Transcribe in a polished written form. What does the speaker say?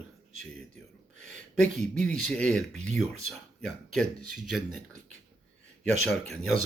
Şey ediyorum. Peki birisi eğer biliyorsa, yani kendisi cennetlik, yaşarken yazık.